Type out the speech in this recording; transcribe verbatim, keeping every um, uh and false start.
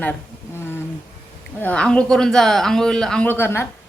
अं, आंघोळ करून जा, आंघोळ आंघोळ करणार.